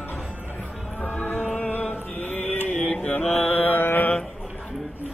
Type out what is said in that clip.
いいかな。